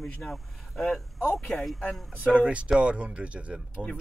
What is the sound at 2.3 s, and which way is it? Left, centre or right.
Speech, right.